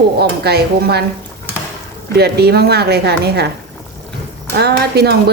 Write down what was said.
อ่อมไก่คมพัน เดือดดีมากๆเลยค่ะนี่ค่ะ พี่น้อง